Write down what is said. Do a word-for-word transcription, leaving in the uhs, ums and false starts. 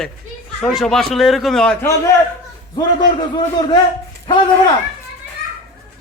শৈশব আসলে এরকমই হয়। খেলা দে, জোরে দৌড় দে, জোরে দৌড় দে, খেলা দেবে না।